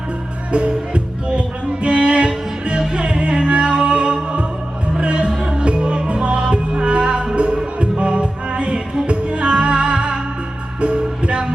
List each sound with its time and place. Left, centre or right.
0.5 s music: right